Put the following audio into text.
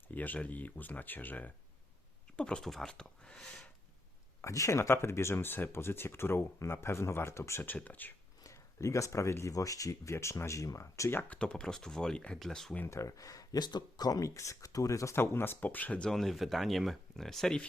Jeżeli uznacie, że po prostu warto. A dzisiaj na tapet bierzemy sobie pozycję, którą na pewno warto przeczytać. Liga Sprawiedliwości Wieczna Zima, czy jak kto po prostu woli, Endless Winter. Jest to komiks, który został u nas poprzedzony wydaniem serii.